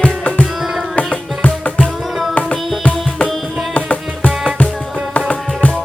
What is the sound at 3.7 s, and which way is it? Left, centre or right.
Music, left.